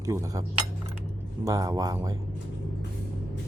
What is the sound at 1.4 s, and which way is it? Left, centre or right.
Speech, centre.